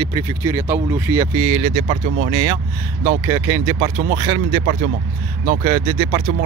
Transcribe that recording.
Préfectures يطولوا شوية في les départements هنايا. Donc كاين département خير من département، donc des départements.